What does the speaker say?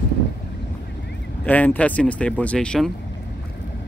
And testing the stabilization.